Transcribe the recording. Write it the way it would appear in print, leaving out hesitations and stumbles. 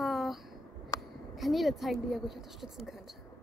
Kanäle zeigen, die ihr ruhig unterstützen könnt.